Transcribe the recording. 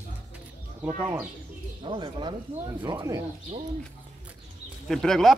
Vou colocar onde? Não, leva lá no Johnny. Johnny? Tem prego lá?